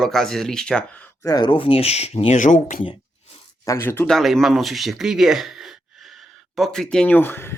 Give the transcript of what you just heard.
Alokazję z liścia, która również nie żółknie. Także tu dalej mamy oczywiście kliwie po kwitnieniu.